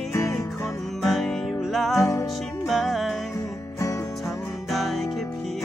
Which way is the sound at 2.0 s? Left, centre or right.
Left.